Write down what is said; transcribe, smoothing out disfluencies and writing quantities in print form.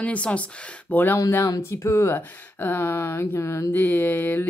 Renaissance. Bon, là, on a un petit peu des